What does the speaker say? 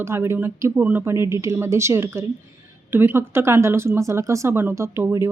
हा व्हिडिओ नक्की पूर्णपणे डिटेलमध्ये शेअर करेन. तुम्ही फक्त कांदा लसूण मसाला कसा बनवता तो व्हिडिओ.